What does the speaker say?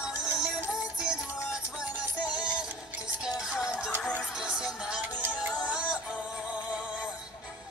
United words when I said, 'cause from the worst case scenario.